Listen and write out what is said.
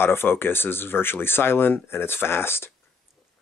Autofocus is virtually silent and it's fast.